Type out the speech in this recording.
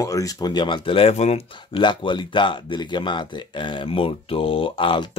Rispondiamo al telefono, la qualità delle chiamate è molto alta.